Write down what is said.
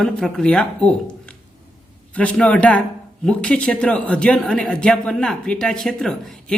પ્રક્રિયાઓ. પ્રશ્ન 18, મુખ્ય ક્ષેત્ર અધ્યયન અને અધ્યાપનના પેટા ક્ષેત્ર.